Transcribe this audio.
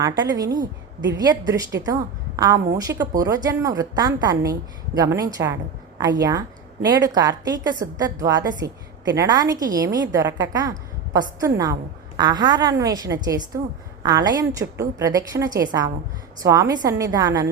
మాటలు విని దివ్య దృష్టితో ఆ మూషిక పూర్వజన్మ వృత్తాంతాన్ని గమనించాడు. అయ్యా, నేడు కార్తీక శుద్ధ ద్వాదశి, తినడానికి ఏమీ దొరకక పస్తున్నావు. ఆహారాన్వేషణ చేస్తూ ఆలయం చుట్టూ ప్రదక్షిణ చేశావు. స్వామి సన్నిధానం.